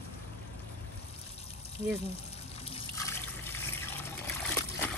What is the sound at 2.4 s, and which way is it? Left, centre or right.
Water, centre.